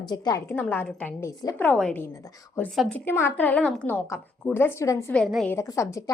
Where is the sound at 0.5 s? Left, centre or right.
Left.